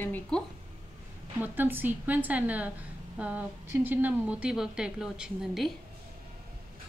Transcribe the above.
మీకు మొత్తం sequence and చిన్న చిన్న మోతీ వర్క్ టైప్లో వచ్చిందండి.